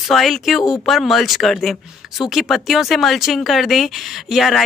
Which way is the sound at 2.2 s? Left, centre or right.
Centre.